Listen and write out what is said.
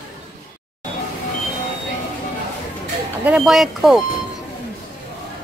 I'm gonna buy a Coke.